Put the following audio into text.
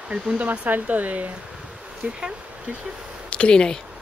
El punto más alto de Killiney. Killiney.